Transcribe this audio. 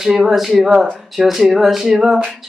Shiva Shiva Shiva Shiva Shiva.